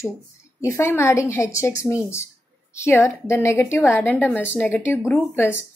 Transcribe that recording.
2. If I am adding HX means here the negative addendum is negative group is